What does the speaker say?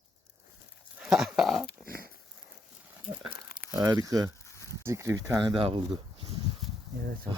Harika. Zikri bir tane daha buldu. Evet.